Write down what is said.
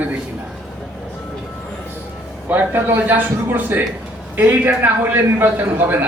দেখি না। কয়েকটা দল যা শুরু করছে, এইটা না হইলে নির্বাচন হবে না।